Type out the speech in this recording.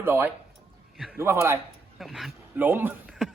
ร้อย รู้ป่ะเพราะอะไร ล้ม